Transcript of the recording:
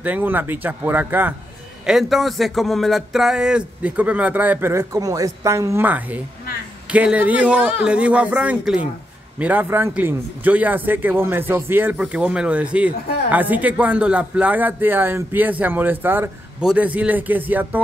Tengo unas bichas por acá. Entonces, como me la traes, disculpe, me la trae, pero es como es tan maje que le dijo a Franklin, mira Franklin, yo ya sé que vos me sos fiel porque vos me lo decís. Así que cuando la plaga te empiece a molestar, vos decirles que sí a todo.